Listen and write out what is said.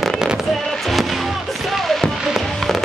Said I tell you all the story about the.